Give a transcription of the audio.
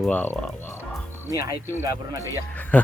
वा वा वा वा. मी आहे, तुम्ही घाबरू नका, या.